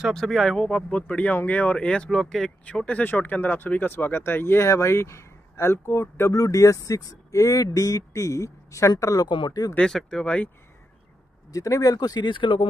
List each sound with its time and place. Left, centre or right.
0.1 s speech: centre
0.8 s speech: centre
2.0 s speech: centre; by 6.3 s left
6.3 s speech: left
9.0 s speech: left
9.8 s speech: centre
11.5 s speech: left